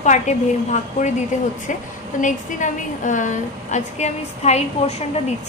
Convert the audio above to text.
পার্টে ভাগ করে দিতে হচ্ছে। তো নেক্সট দিন আমি আজকে আমি থাইর পোর্শনটা দিচ্ছি।